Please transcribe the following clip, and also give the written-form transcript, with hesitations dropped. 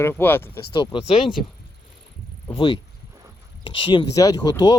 Переплатите 100% ви, чим взяти готове.